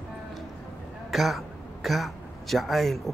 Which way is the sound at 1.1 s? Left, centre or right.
Centre.